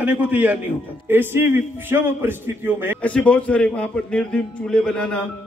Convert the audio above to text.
आने को तैयार नहीं होता। ऐसी विषम परिस्थितियों में ऐसे बहुत सारे वहां पर निर्धीम चूल्हे बनाना।